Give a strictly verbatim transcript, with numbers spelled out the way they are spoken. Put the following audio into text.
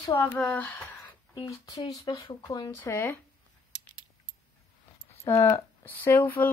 So I have uh, these two special coins here. So silver.